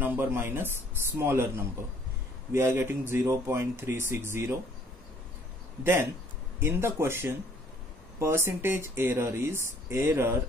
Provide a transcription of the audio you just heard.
Number minus smaller number. We are getting 0.360. Then in the question, percentage error is error.